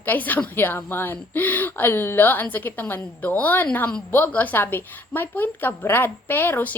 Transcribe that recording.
Kaysa mayaman. Ala, ang sakit naman doon. Hambog. O sabi, may point ka, Brad, pero